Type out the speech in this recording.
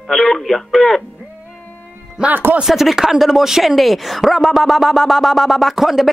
Hallelujah. Makosa trikando boshende. Rababababababababa konde.